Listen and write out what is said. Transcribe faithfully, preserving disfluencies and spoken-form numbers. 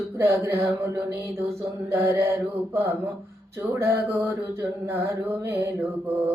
శుక్రగ్రహములు నీదు సుందర రూపము చూడగోరుచున్నారు మేలుకో.